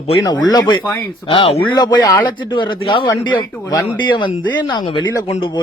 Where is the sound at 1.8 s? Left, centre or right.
Left.